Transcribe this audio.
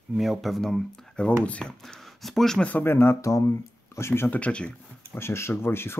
Miał pewną ewolucję. Spójrzmy sobie na tom 83. Właśnie jeszcze gwoli ścisłości.